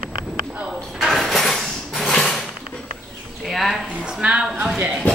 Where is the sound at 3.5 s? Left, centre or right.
Centre.